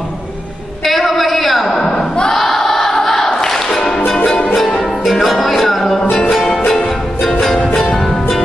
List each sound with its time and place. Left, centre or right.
0.8 s a sound: centre
1.9 s crowd: centre
2.3 s music: centre